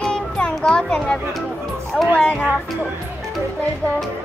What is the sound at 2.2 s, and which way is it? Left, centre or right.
Speech, centre.